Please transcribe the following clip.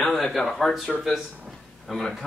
Now that I've got a hard surface, I'm going to come